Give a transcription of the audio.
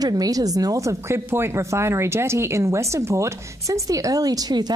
Metres north of Crib Point Refinery Jetty in Westernport since the early 2000s.